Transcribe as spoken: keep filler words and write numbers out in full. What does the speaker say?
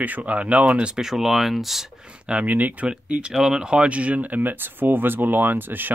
Special, uh, known as spectral lines, um, unique to each element. Hydrogen emits four visible lines as shown.